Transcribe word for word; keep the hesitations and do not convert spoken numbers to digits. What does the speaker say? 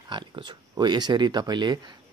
हालेको छु। हो, यसरी तपाईले।